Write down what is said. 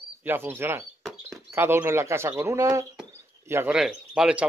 Y a funcionar. Cada uno en la casa con una y a correr. Vale, chaval.